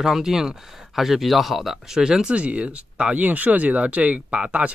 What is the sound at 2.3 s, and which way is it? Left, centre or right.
Speech, right.